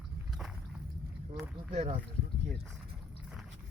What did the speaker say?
Şu dut herhalde. Dut yeriz.